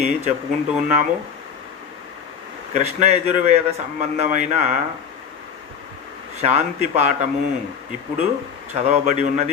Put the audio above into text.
చెప్పుకుంటూ ఉన్నాము. కృష్ణ యజుర్వేద సంబంధమైన శాంతి పాఠము ఇప్పుడు చదవబడి ఉన్నది.